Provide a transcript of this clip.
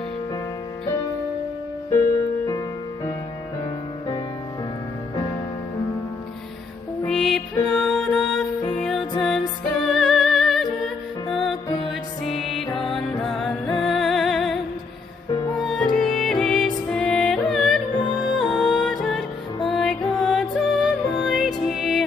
We plow the fields and scatter the good seed on the land, but it is fed and watered by God's almighty.